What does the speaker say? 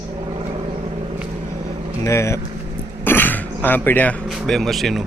ને આ પડ્યા બે મશીનો.